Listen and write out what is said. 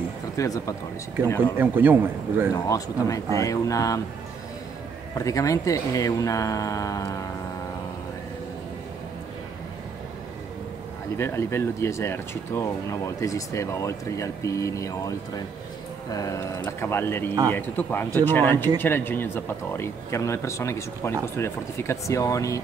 Trattoria Zappatori, sì. Che è un cognome? Cos'è? No, assolutamente, è una... Praticamente è una... A livello di esercito, una volta esisteva, oltre gli alpini, oltre la cavalleria e tutto quanto, c'era il genio Zappatori, che erano le persone che si occupavano di costruire fortificazioni.